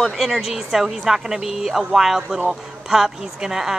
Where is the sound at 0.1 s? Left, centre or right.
Centre.